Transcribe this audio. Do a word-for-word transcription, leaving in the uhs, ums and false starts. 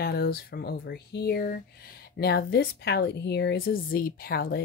Shadows from over here. Now this palette here is a Z palette.